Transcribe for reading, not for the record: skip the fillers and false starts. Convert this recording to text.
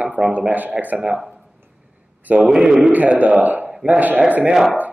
Come from the MeshXML. So when you look at the MeshXML,